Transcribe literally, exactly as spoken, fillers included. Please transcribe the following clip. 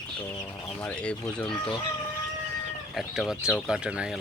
তো আমার এই পর্যন্ত একটা বাচ্চাও কাটে নাই।